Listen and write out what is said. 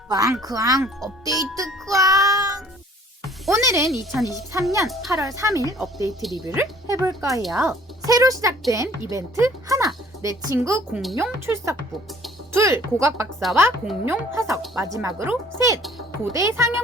크앙크앙 업데이트 크앙. 오늘은 2023년 8월 3일 업데이트 리뷰를 해볼 거예요. 새로 시작된 이벤트 하나, 내 친구 공룡 출석부. 둘, 고각 박사와 공룡 화석. 마지막으로 셋, 고대 상형.